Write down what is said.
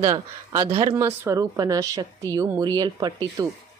ಅಧರ್ಮ ಸ್ವರೂಪನ ಶಕ್ತಿಯು ಮುರಿಯಲ್ಪಟ್ಟಿತು.